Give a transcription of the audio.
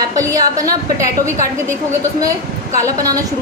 Apple या आप है ना पोटैटो भी काट के देखोगे तो उसमें कालापन आना शुरू।